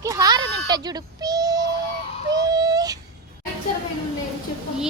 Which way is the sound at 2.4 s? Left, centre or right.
Centre.